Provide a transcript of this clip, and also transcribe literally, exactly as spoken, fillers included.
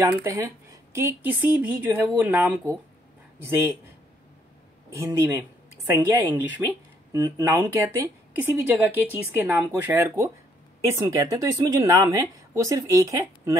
जानते हैं कि किसी भी जो है वो नाम को, जिसे हिंदी में संज्ञा, इंग्लिश में नाउन कहते हैं, किसी भी जगह के चीज़ के नाम को, शहर को इस्म कहते हैं। तो इसमें जो नाम है वो सिर्फ एक है।